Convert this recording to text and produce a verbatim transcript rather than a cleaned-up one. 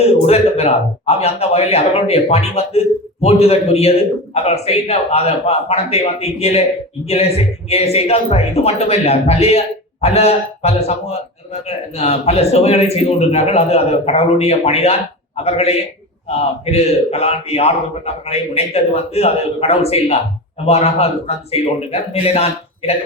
உடலுக்கு பெறாது. ஆகவே அந்த வகையில் அவர்களுடைய பணி வந்து போற்றுதற்குரியது. அவர்கள் செய்த அந்த ப- பணத்தை வந்து இங்கே இங்கே இங்கே செய்தால் இது மட்டுமில்லை, பழைய பல பல சமூக நிறுவனங்கள் அஹ், பல சேவைகளை செய்து கொண்டிருக்கிறார்கள். அது அது கடவுளுடைய பணிதான். அவர்களையும் ஆஹ், திரு கலாநிதி ஆறுமுகன் அவர்களையும் இணைத்தது வந்து அது ஒரு கடவுள் செயல்தான். எவ்வாறாக அது தொடர்ந்து செய்து கொண்டிருக்கிறார். உண்மையிலே நான் எனக்கு.